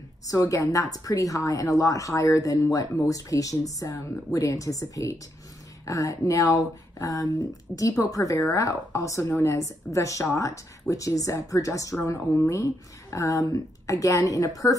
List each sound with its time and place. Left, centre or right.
0.3 s a woman's voice: left